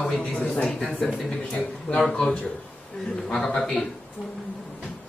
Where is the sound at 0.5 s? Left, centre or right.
Left.